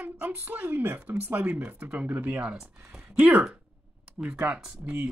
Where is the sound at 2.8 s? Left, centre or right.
Centre.